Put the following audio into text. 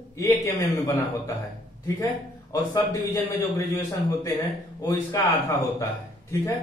1 mm में बना होता है, ठीक है। और सब डिवीजन में जो ग्रेजुएशन होते हैं वो इसका आधा होता है, ठीक है।